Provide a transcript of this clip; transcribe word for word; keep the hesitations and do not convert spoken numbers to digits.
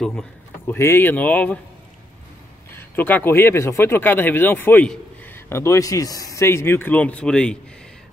Turma, correia nova. Trocar a correia, pessoal. Foi trocada na revisão? Foi. Andou esses seis mil quilômetros por aí.